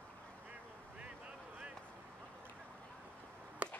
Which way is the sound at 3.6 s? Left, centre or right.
Right.